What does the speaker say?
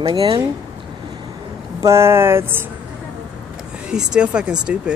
Again, but he's still fucking stupid.